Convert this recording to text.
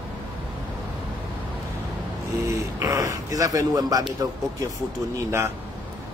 E sa fè nou wè m pa mete oken foto Nina.